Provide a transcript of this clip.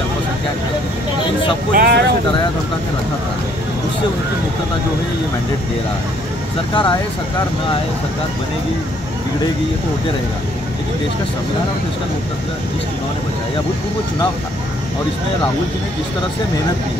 अल्पसंख्यक है, इन सबको जिस तरह से डराया धमका के रखा था, उससे उनकी मुक्तता जो है ये मैंडेट दे रहा है। सरकार आए, सरकार न आए, सरकार बनेगी बिगड़ेगी, ये तो होते रहेगा, लेकिन देश का संविधान और देश का लोकतंत्र इस चुनाव ने बचाया। यह अभूतपूर्व चुनाव था और इसमें राहुल जी ने जिस तरह से मेहनत की।